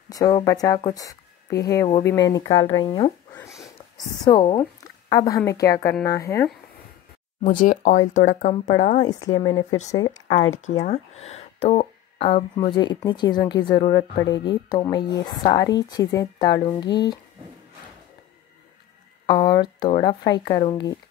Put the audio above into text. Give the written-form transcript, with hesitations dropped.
जो बचा कुछ भी है वो भी मैं निकाल रही हूँ। सो अब हमें क्या करना है, मुझे ऑयल थोड़ा कम पड़ा इसलिए मैंने फिर से ऐड किया। तो अब मुझे इतनी चीज़ों की ज़रूरत पड़ेगी, तो मैं ये सारी चीज़ें डालूँगी और थोड़ा फ्राई करूँगी।